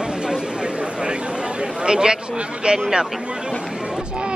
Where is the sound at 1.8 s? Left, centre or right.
Right.